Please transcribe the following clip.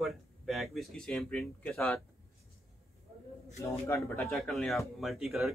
पर बैक भी इसकी सेम प्रिंट के साथ। लॉन का दुपट्टा चेक कर लें आप, मल्टी कलर।